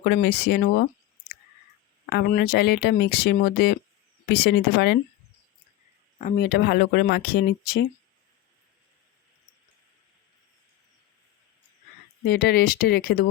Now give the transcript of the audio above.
করে মিশিয়ে নেব। আপনারা চাইলে এটা মিক্সির মধ্যে পিষে নিতে পারেন। আমি এটা ভালো করে মাখিয়ে নিচ্ছি। এটা রেস্টে রেখে দেবো।